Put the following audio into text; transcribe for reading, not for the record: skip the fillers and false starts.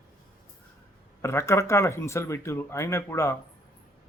రకరకాల హింసలు పెట్టారు. అయినా కూడా.